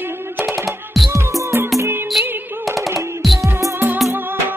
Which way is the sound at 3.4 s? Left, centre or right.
Right.